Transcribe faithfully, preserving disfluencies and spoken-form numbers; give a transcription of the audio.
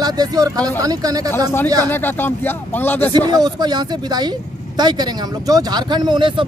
बांग्लादेशी और खालिस्तानी करने का काम किया खालिस्तानी करने का काम किया बांग्लादेशी, इसलिए उसको यहाँ से विदाई तय करेंगे हम लोग। जो झारखंड में उन्नीस सौ।